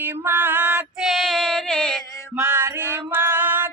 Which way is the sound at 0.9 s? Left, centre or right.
Centre.